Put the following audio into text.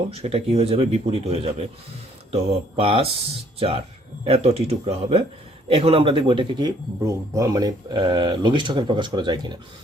সেটা কি হয়ে যাবে? বিপরীত হয়ে যাবে। তো 5 4 এতটি টুকরা হবে। এখন আমরা দেখবো এটাকে কি মানে লঘিষ্ঠ আকারে প্রকাশ করা যায় কিনা।